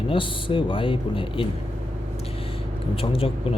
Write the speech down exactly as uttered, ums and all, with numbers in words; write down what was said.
Y분의 일. 그럼 정적분.